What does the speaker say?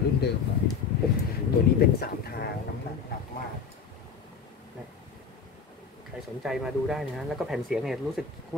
รุ่นเดิมหน่อย ตัวนี้เป็น3ทางน้ำหนักหนักมาก นะ ใครสนใจมาดูได้นะฮะแล้วก็แผ่นเสียงเนี่ยรู้สึก